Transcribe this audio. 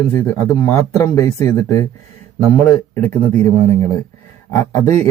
ചെയ്ത് അത് മാത്രം ബേസ് ചെയ്തിട്ട് നമ്മൾ എടുക്കുന്ന തീരുമാനങ്ങൾ അത്.